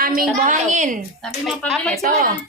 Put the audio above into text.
Aming buhangin. Sabi mo, pabili Ito.